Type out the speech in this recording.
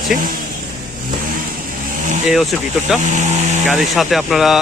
এই হচ্ছে ভিতরটা। গাড়ির সাথে আপনারা।